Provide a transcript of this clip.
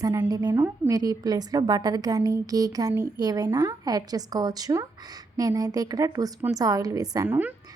నేను. మీరు ఈ ప్లేస్లో బటర్ కానీ ఘీ కానీ ఏవైనా యాడ్ చేసుకోవచ్చు. నేనైతే ఇక్కడ 2 స్పూన్స్ ఆయిల్ వేసాను.